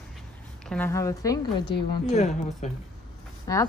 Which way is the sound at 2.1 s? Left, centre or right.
Left.